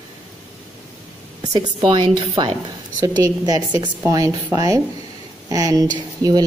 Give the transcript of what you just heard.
6.5. So take that 6.5 and you will